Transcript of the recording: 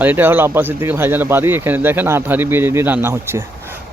আর এটা হলো আব্বাস সিদ্দিকী ভাইজানের বাড়ি। এখানে দেখেন 8 হাঁড়ি বিরিয়ানি রান্না হচ্ছে।